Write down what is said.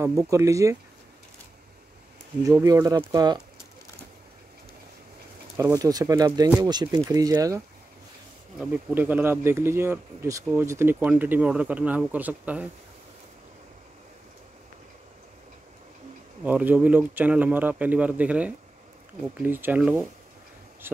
Book कर लीजिए। जो भी ऑर्डर आपका करवा चौथ से पहले आप देंगे वो शिपिंग फ्री जाएगा। अभी पूरे कलर आप देख लीजिए और जिसको जितनी क्वांटिटी में ऑर्डर करना है वो कर सकता है। और जो भी लोग चैनल हमारा पहली बार देख रहे हैं वो प्लीज़ चैनल को।